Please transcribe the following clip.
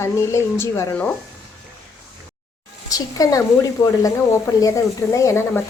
தண்ணியில் இஞ்சி வரணும். சிக்கன் நான் மூடி போடலைங்க, ஓப்பன்லேயே தான் விட்டுருந்தேன். ஏன்னா நம்ம